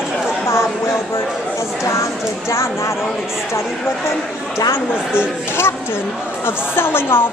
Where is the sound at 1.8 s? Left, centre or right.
Left.